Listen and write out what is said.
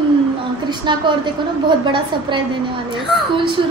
कृष्णा को और देखो ना, बहुत बड़ा सरप्राइज देने वाले हैं। स्कूल शुरू।